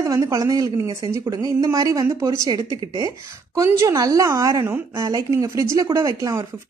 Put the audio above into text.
அது வந்து குழந்தைங்களுக்கு நீங்கள் செஞ்சு கொடுங்க. இந்த மாதிரி வந்து பொரிச்சு எடுத்துக்கிட்டு கொஞ்சம் நல்லா ஆறணும். லைக் நீங்கள் ஃப்ரிட்ஜில் கூட வைக்கலாம் ஒரு 15.